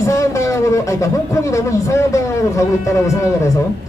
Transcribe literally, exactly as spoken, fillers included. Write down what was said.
이상한 방향으로, 아니 그러니까 홍콩이 너무 이상한 방향으로 가고 있다라고 생각을 해서.